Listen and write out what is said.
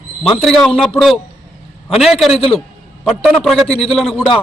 మంత్రిగా ఉన్నప్పుడు అనేక నిధులు, పట్టణ ప్రగతి నిధులను కూడా.